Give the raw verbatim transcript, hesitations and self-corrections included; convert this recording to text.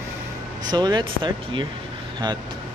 So let's start here at